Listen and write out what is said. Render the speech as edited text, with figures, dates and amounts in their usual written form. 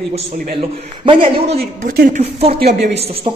Di questo livello. Maignan è uno dei portieri più forti che abbia visto. Sto